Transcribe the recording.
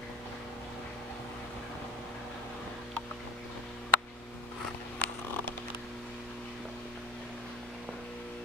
(no speech)